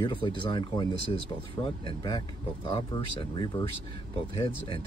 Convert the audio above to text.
Beautifully designed coin this is, both front and back, both obverse and reverse, both heads and